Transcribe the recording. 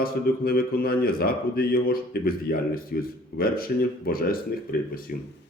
Внаслідок невиконання заповідей його ж і бездіяльності з вершенням божественних приписів.